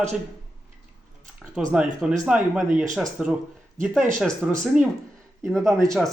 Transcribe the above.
Значить, хто знає, хто не знає, у мене є шестеро дітей, шестеро синів. І на даний час.